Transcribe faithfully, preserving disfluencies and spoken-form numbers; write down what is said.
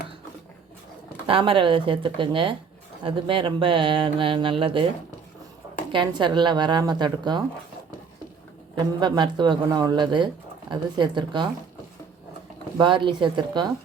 தாமரை விதை சேர்த்துருக்கேங்க. அதுவுமே ரொம்ப ந நல்லது. கேன்சரெல்லாம் வராமல் தடுக்கும். ரொம்ப மருத்துவ குணம் உள்ளது. அது சேர்த்துருக்கோம். பார்லி சேர்த்துருக்கோம்.